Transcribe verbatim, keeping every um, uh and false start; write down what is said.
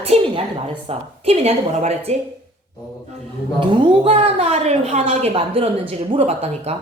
팀이 내한테 말했어. 팀이 내한테 뭐라 말했지? 어, 누가 누가 나를 화나게 만들었는지를 물어봤다니까.